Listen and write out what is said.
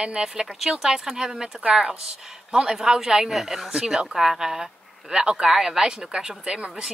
En even lekker chill tijd gaan hebben met elkaar als man en vrouw zijnde. En dan zien we elkaar, ja, wij zien elkaar zo meteen, maar we zien